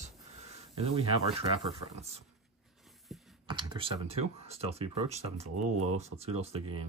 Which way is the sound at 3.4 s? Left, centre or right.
Centre.